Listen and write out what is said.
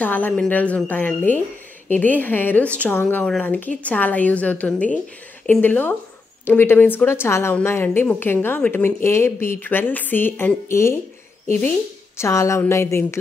చాలా మినరల్స్ ఉంటాయండి. ఇది హెయిర్ స్ట్రాంగ్గా ఉండడానికి చాలా యూజ్ అవుతుంది. ఇందులో విటమిన్స్ కూడా చాలా ఉన్నాయండి. ముఖ్యంగా vitamin A, B12, C and E ఇవి చాలా ఉన్నాయి దీంట్లో.